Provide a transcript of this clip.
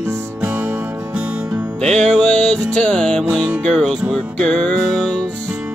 There was a time when girls were girls.